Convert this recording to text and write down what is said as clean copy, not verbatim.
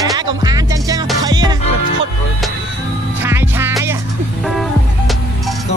កុំអានចឹងចឹងភ័យណាឈុតឆាយឆាយ។